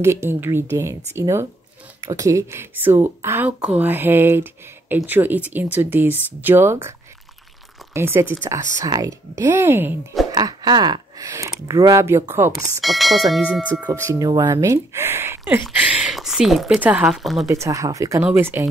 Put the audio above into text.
Ingredients, you know. Okay, so I'll go ahead and throw it into this jug and set it aside. Then, haha, grab your cups. Of course, I'm using 2 cups, you know what I mean? See, better half or not better half, you can always